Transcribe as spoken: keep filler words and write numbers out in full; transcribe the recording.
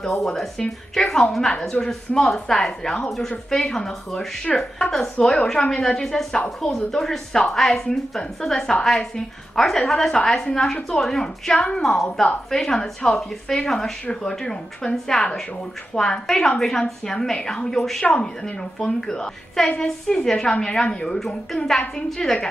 得我的心。这款我买的就是 small size，然后就是非常的合适。它的所有上面的这些小扣子都是小爱心，粉色的小爱心，而且它的小爱心呢是做了那种粘毛的，非常的俏皮，非常的适合这种春夏的时候穿，非常非常甜美，然后又少女的那种风格，在一些细节上面让你有一种更加精致的感。